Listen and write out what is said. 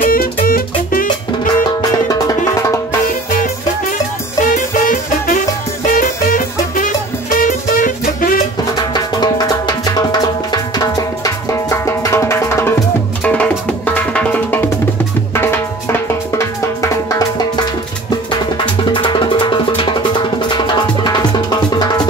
(no speech)